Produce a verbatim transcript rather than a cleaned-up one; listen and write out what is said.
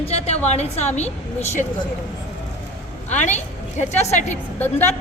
त्या वाणीचा आम्ही निषेध करतो आणि ह्याच्यासाठी दंडात.